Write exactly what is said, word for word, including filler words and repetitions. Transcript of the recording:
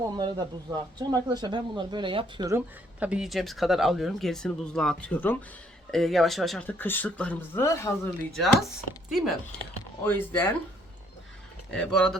Onları da buzluğa atacağım. Arkadaşlar, ben bunları böyle yapıyorum. Tabii yiyeceğimiz kadar alıyorum. Gerisini buzluğa atıyorum. Ee, yavaş yavaş artık kışlıklarımızı hazırlayacağız. Değil mi? O yüzden e, bu arada.